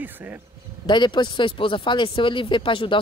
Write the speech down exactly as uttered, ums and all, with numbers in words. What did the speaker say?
Daí depois que sua esposa faleceu, ele veio para ajudar.